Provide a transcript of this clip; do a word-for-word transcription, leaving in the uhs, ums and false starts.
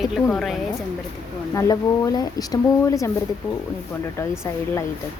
കുറേ ചെമ്പരത്തിപ്പൂവുണ്ട്. നല്ലപോലെ ഇഷ്ടംപോലെ ചെമ്പരത്തിപ്പൂ നിൽപ്പുണ്ട് കേട്ടോ ഈ സൈഡിലായിട്ട്.